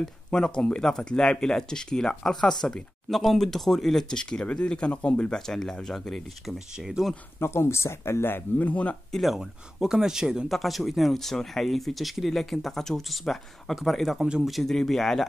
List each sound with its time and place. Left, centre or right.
0.0 s speech: centre
4.2 s speech: centre
7.0 s speech: centre
7.3 s speech: left
8.5 s speech: left
9.1 s speech: centre
10.5 s speech: centre